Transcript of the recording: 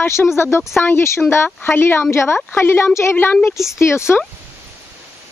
Karşımızda 90 yaşında Halil amca var. Halil amca, evlenmek istiyorsun.